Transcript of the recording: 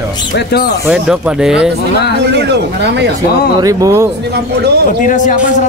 Wedok. Wedok Pak De. Rame ya. 50.000. 50. Betina siapa?